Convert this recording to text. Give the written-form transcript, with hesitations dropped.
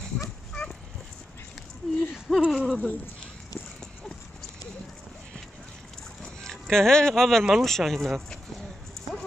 Kaj he, aver manuša hina.